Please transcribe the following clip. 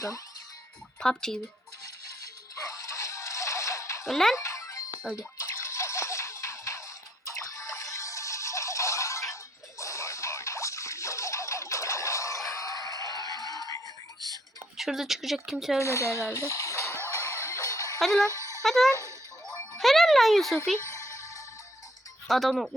PUBG gibi. Öl lan. Öldü. Şurada çıkacak kimse ölmedi herhalde. Hadi lan. Hadi lan. Helal lan Yusufi. Adam.